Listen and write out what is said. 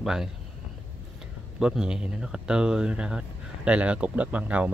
Bạn bóp nhẹ thì nó rất là tơi ra hết. Đây là cái cục đất ban đầu.